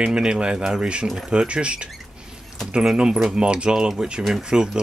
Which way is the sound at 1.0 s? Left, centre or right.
Centre.